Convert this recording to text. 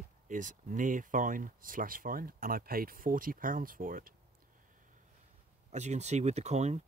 is near fine slash fine, and I paid £40 for it. As you can see with the coin,